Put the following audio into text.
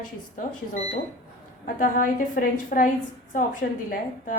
शिजवतो. आता हा इथे फ्रेंच फ्राईजचा ऑप्शन दिला आहे, तर.